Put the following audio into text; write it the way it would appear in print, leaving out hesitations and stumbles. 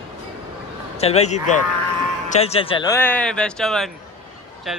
चल भाई जीत गए, चल चल चल, ओए best of one. चल।